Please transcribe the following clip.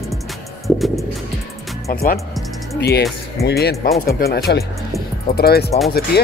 ¿Cuántos van? 10. Muy bien. Vamos, campeona, échale. Otra vez, vamos de pie.